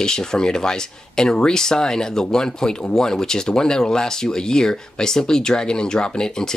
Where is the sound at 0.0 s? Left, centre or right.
Centre.